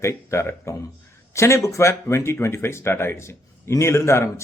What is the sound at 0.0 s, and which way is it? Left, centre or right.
Speech, left.